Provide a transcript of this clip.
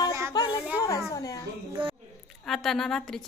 पहिलेच गोरा आहे सोन्या. आता ना रात्रीचे.